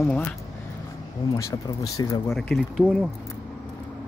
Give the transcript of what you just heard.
Vamos lá. Vou mostrar para vocês agora aquele túnel.